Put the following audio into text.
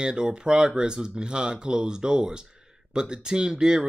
And or progress was behind closed doors. But the team did